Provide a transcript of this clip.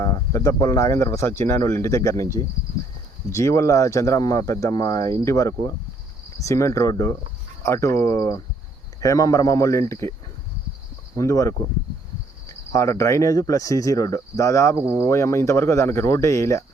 పెద్దపల్లి నాగేంద్ర ప్రసాద్ చిన్నాన్నోళ్ళ ఇంటి దగ్గర నుంచి జీవల్ల చంద్రమ్మ పెద్దమ్మ ఇంటి వరకు సిమెంట్ రోడ్డు, అటు హేమాంబరమామూళ్ళ ఇంటికి ముందు వరకు ఆడ drainage plus CC road. దాదాపు ఓయమ్మ ఇంతవరకు దానికి రోడ్డే వేయలే.